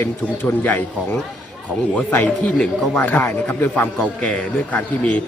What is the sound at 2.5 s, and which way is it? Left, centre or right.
A man's voice, left.